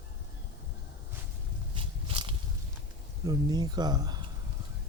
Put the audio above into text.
รุ่นนี้ก็